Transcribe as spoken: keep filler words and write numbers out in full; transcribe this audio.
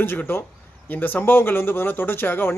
தெரிஞ்சுக்கிட்டோம். இந்த சம்பவங்கள் வந்து பார்த்தீங்கன்னா தொடர்ச்சியாக.